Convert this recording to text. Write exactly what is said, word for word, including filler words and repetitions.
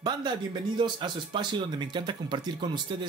Banda, bienvenidos a su espacio donde me encanta compartir con ustedes.